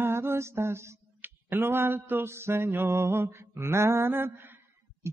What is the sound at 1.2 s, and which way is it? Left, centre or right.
A man's voice, right.